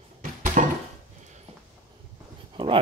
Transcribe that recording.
All right.